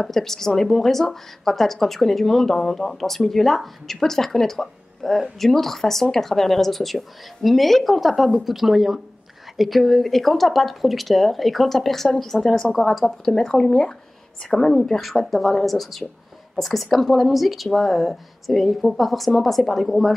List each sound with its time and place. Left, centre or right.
0.0 s a woman's voice: centre
13.2 s a woman's voice: centre
15.0 s a woman's voice: centre